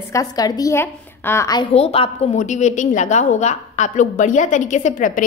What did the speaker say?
Discuss कर दी है। I hope आपको मोटिवेटिंग लगा होगा। आप लोग बढ़िया तरीके से प्रिपरेशन।